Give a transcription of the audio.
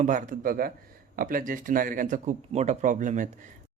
भारतात बघा, आपल्या ज्येष्ठ नागरिकांचा खूप मोठा प्रॉब्लेम आहे.